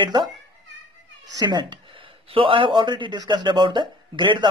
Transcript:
Of cement. So I have already discussed about the grades of